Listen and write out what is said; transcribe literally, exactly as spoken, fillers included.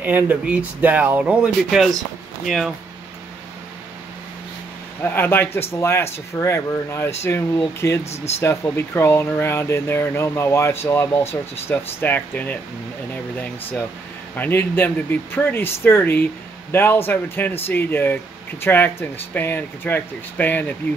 End of each dowel, and only because, you know, I'd like this to last for forever, and I assume little kids and stuff will be crawling around in there. I know my wife will have all sorts of stuff stacked in it and, and everything, so I needed them to be pretty sturdy. Dowels have a tendency to contract and expand, contract and expand if you